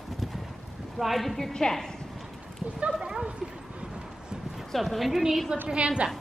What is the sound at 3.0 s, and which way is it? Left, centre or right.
Speech, centre.